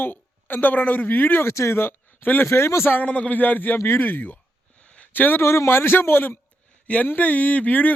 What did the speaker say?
എന്താ പറയുക, ഒരു വീഡിയോ ഒക്കെ ചെയ്ത് വലിയ ഫേമസ് ആകണമെന്നൊക്കെ വിചാരിച്ച് ഞാൻ വീഡിയോ ചെയ്യുക. ചെയ്തിട്ട് ഒരു മനുഷ്യൻ പോലും എന്റെ ഈ വീഡിയോ.